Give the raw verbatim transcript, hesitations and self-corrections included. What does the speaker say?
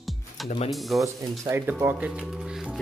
The money goes inside the pocket.